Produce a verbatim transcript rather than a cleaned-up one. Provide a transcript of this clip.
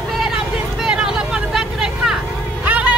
Sped out, then sped all up on the back of their car. All